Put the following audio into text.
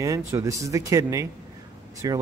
So this is the kidney. So your